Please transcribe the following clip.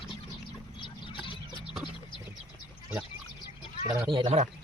એટલે મારા.